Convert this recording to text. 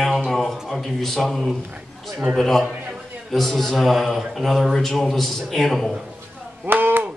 I'll give you something that's a little bit up. This is another original. This is Animal. Whoa!